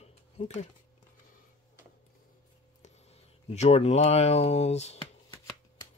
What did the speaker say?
Okay. Jordan Lyles.